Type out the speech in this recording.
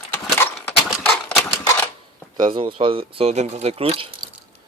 Teraz znowu znowu zase kluč.